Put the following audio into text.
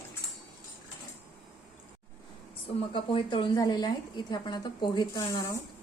So मका पोहे तळून झालेले आहेत. इथे आपण आता पोहे तळणार आहोत.